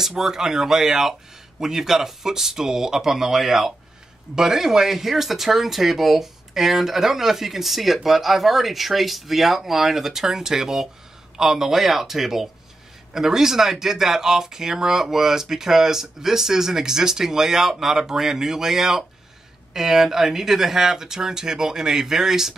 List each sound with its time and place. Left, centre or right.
0.0 s speech: centre